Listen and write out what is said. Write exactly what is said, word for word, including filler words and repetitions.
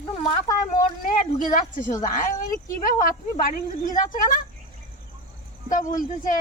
একদম মাথায় মোড় নিয়ে ঢুকে যাচ্ছে সোজা। আমি বলি, কি ব্যাপার, তুমি বাড়ির ভিতরে ঢুকে যাচ্ছে কেন? তা বলতেছে।